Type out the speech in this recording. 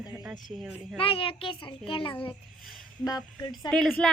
अशी एवढी हा. माझ्या केसाला तेल लावलं. बापकड. तेलच.